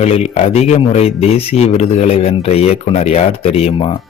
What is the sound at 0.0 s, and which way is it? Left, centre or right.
Speech, left.